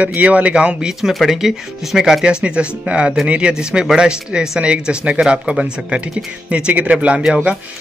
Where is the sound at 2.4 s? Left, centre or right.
Right.